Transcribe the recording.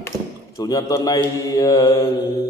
Chủ nhật tuần này thì.